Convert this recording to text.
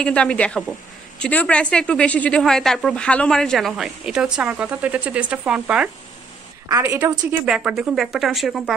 কিন্তু আমি দেখাবো। যদিও প্রাইসটা একটু বেশি যদি হয়, তারপর ভালো মানের যেন হয়, এটা হচ্ছে আমার কথা। তো এটা হচ্ছে ড্রেসটা ফ্রন্ট পার্ট, আর এটা হচ্ছে গিয়ে ব্যাক পার্ট। দেখুন ব্যাক পার্টটা সেরকম।